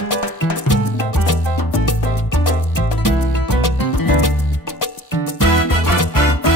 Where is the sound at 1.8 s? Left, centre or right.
Left.